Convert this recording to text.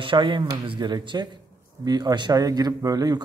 Aşağıya inmemiz gerekecek. Bir aşağıya girip böyle yukarı.